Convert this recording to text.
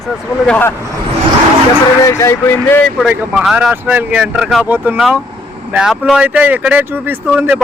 సక్సెస్ఫుల్గా మధ్యప్రదేశ్ అయిపోయింది. ఇప్పుడు ఇక మహారాష్ట్రకి ఎంటర్ కాబోతున్నాం. మ్యాప్లో అయితే ఇక్కడే చూపిస్తూ ఉంది.